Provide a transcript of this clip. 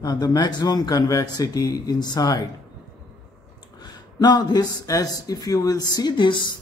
the maximum convexity inside. Now this, as if you will see this